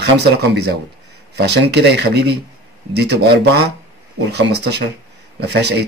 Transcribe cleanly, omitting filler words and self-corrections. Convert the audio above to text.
5 رقم بيزود، فعشان كده يخلي لي دي تبقى 4 وال15 ما فيهاش أي.